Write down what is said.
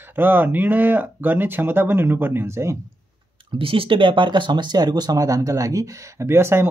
र निर्णय गर्ने क्षमता पनि हुनुपर्ने हुन्छ है। विशिष्ट व्यापारका समस्याहरूको समाधानका लागि व्यवसायमा।